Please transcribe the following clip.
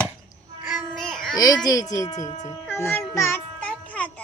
আমি এই যে, এই যে, এই যে, এই যে। আমার বাচ্চা।